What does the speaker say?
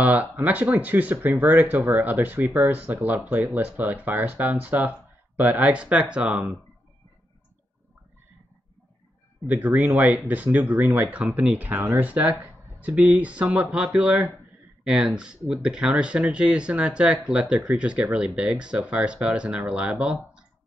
I'm actually going 2 Supreme Verdict over other sweepers, like a lot of lists play like Firespout and stuff. But I expect the green-white, this new green-white company counters deck to be somewhat popular. And with the counter synergies in that deck, let their creatures get really big, so Firespout isn't that reliable.